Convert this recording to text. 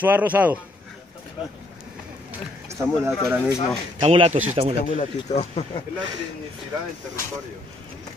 Rosado. Está mulato ahora mismo. Está mulato, sí, está mulato. Está mulatito. Es la triplicidad del territorio.